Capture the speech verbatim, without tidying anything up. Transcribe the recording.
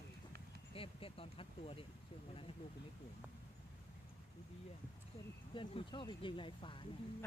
แค่แค่ตอนคัดตัวดิช่วงวันนั้นลูกกูไม่ป่วย ดูดีอ่ะ เพื่อนเพื่อนกูชอบจริงๆเลยฝาเนี่ย